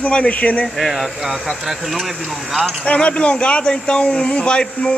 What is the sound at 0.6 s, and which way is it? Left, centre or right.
Speech, centre.